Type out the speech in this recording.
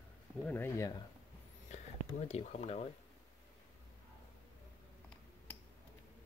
Ngứa nãy giờ, ngứa chịu không nổi.